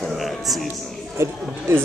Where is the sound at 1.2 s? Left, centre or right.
Right.